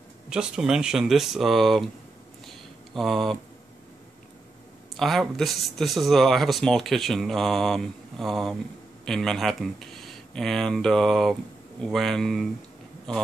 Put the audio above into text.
Just to mention this, I have a small kitchen in Manhattan, and when